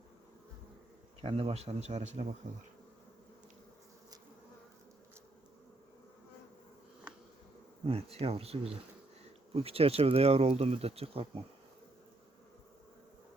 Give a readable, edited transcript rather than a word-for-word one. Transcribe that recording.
Kendi başlarının çaresine bakıyorlar. Evet, yavrusu güzel. Bu iki çerçevede yavru olduğu müddetçe korkmam.